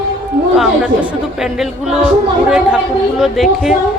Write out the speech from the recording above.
তো আমরা তো শুধু প্যান্ডেলগুলো ঘুরে ঠাকুরগুলো দেখে।